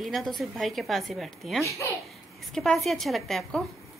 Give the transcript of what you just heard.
लीना तो सिर्फ भाई के पास ही बैठती है, इसके पास ही अच्छा लगता है आपको।